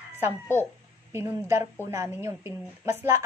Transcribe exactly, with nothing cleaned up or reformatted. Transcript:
Sampo. Pinundar po namin yun. Pin, mas la